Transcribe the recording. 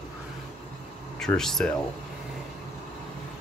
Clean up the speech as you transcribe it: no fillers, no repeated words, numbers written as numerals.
Tercel.